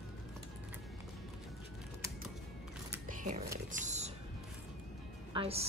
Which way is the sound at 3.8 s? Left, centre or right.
Centre.